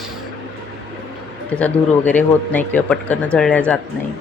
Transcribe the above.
त्याचा धूर वगैरे होत नाही किंवा पटकन जळल्या जात नाही.